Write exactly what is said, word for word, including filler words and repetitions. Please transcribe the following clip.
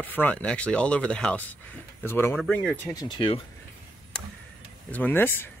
Front and actually all over the house is what I want to bring your attention to is when this